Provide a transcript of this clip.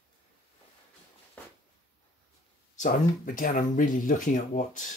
So I'm really looking at what